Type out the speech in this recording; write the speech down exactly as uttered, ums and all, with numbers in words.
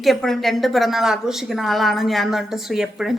എനിക്ക് എപ്പോഴും രണ്ട് പിറന്നാൾ ആഘോഷിക്കുന്ന ആളാണ് ഞാൻ എന്ന് പറഞ്ഞിട്ട് ശ്രീ എപ്പോഴും.